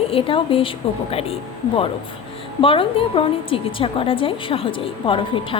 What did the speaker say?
এটাও বেশ উপকারী। বরফ দিয়ে ব্রণের চিকিৎসা করা যায় সহজেই। বরফের।